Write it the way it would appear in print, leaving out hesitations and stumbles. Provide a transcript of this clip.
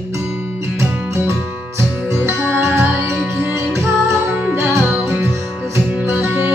Too high, can't come down. Losing my head.